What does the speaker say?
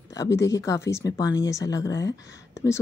अभी देखिए काफ़ी इसमें पानी जैसा लग रहा है, तो मैं।